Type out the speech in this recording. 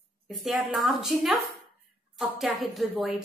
If they are large enough, octahedral void.